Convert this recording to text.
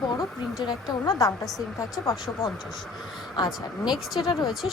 বড় প্রিন্টের একটা ওড়না, দামটা সেম থাকছে 550। আচ্ছা, নেক্সট যেটা রয়েছে।